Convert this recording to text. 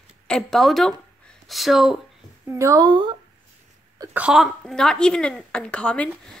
A Beldum. So no, not even an uncommon.